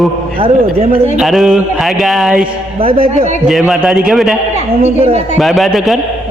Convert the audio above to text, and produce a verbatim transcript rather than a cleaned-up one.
સારું, જય માતાજી. સારું, hi guys. Bye bye કયો. જય માતાજી કે બેટા. બાય બાય તો કર.